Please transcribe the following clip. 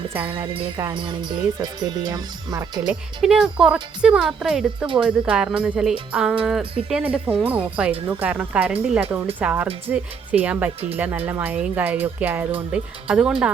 Channel ആരെങ്കിലും കാണുകയാണെങ്കിൽ subscribe ചെയ്യാൻ മറക്കല്ലേ. പിന്നെ കുറച്ച് മാത്രം എടുത്തു പോയത് കാരണം എന്ന് വെച്ചാൽ പിറ്റേന്ന് എന്റെ ഫോൺ ഓഫായിരുന്നു. കാരണം കറണ്ട് ഇല്ലാത്തതുകൊണ്ട് ചാർജ് ചെയ്യാൻ പറ്റിയില്ല, നല്ല മഴയും കാര്യമൊക്കെ ആയതുകൊണ്ട്. അതുകൊണ്ടാണ്.